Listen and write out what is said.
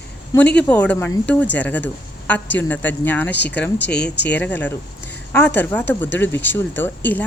మునిగిపోవడం అంటూ జరగదు. అత్యున్నత జ్ఞాన శిఖరం చేరగలరు. ఆ తరువాత బుద్ధుడు భిక్షువులతో ఇలా